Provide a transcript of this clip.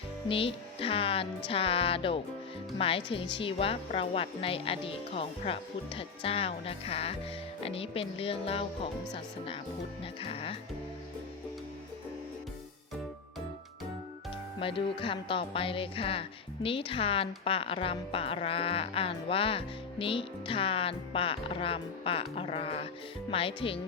นิทานชาดก หมายถึงชีวประวัติในอดีตของพระพุทธเจ้านะคะ อันนี้เป็นเรื่องเล่าของศาสนาพุทธนะคะ มาดูคำต่อไปเลยค่ะ นิทานปรัมปรา อ่านว่า นิทานปรัมปรา หมายถึง